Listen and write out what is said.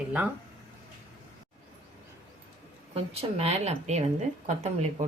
கொஞ்சம் மேலே அப்படியே வந்து கொத்தமல்லி போட்டு.